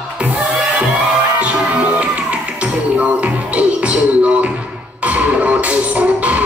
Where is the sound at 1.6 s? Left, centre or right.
Right.